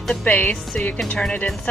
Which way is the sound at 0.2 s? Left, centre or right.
Left.